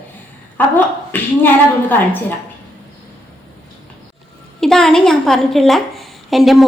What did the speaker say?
അപ്പോൾ ഞാനതൊന്ന് കാണിച്ചു തരാം. ഇതാണ് ഞാൻ പറഞ്ഞിട്ടുള്ള എന്റെ.